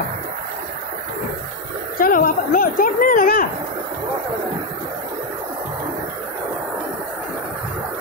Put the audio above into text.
चलो वापस लो, चोट नहीं लगा।